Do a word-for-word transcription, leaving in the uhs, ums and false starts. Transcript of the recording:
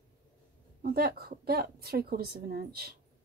About, about three quarters of an inch.